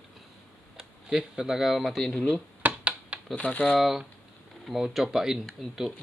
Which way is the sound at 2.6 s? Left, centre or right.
Right.